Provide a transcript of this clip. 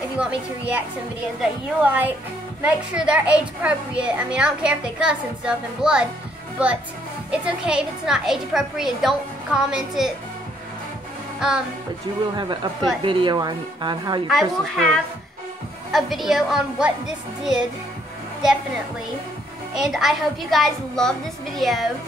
If you want me to react to some videos that you like, make sure they're age appropriate. I mean, I don't care if they cuss and stuff and blood, but it's okay if it's not age appropriate. Don't comment it. But you will have an update video on how your Christmas I will have a video on what this did, definitely. And I hope you guys love this video.